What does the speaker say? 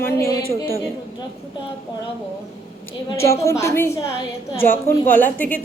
নিয়মে চলতে হবে। রুদ্রাক্ষটা পরাবো এবার, যখন তুমি যখন গলা থেকে।